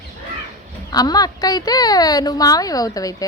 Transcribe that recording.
అమ్మ అక్క అయితే నువ్వు మామయ్య అవుతావు అయితే.